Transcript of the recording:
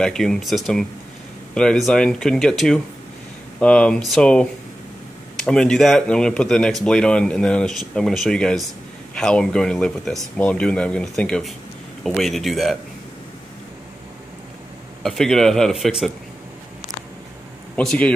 Vacuum system that I designed couldn't get to. So I'm going to do that, and I'm going to put the next blade on, and then I'm going to show you guys how I'm going to live with this. While I'm doing that, I'm going to think of a way to do that. I figured out how to fix it. Once you get your